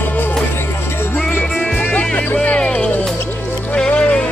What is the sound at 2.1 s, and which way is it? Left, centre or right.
Speech, left.